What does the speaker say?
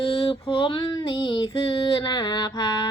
อผมนี่คือหน้าผา